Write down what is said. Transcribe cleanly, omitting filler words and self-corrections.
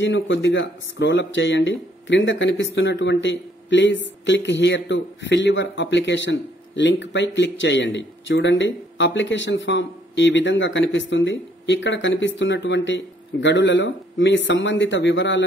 పేజీను కొద్దిగా scroll up చేయండి. క్రింద కనిపిస్తున్నటువంటి "Please click here to fill your application" link pi click చేయండి. చూడండి, అప్లికేషన్ ఫామ్ ఈ విధంగా కనిపిస్తుంది. ఇక్కడ కనిపిస్తున్నటువంటి గడులలో మీ సంబంధిత వివరాలను.